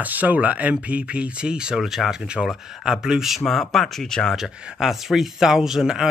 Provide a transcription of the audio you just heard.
A solar MPPT solar charge controller, a BluSmart battery charger, a 3000